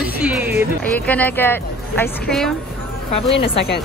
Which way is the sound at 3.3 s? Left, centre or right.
Left.